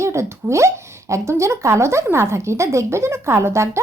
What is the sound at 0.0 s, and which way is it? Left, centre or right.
A woman's voice, right.